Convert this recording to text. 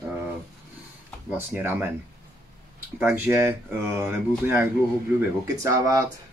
vlastně ramen. Takže nebudu to nějak dlouho blbě okecávat.